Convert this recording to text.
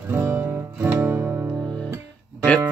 Death.